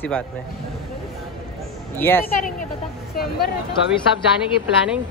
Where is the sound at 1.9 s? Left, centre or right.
Centre.